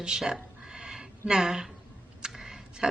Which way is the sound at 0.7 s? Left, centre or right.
Right.